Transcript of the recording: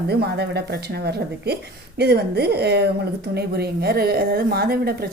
வந்து மாதவிட பிரச்சனை வர்றதுக்கு இது வந்து உங்களுக்கு துணை புரியுங்க. அதாவது மாதவிட பிரச்சனை.